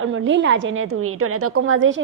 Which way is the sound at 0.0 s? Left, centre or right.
Right.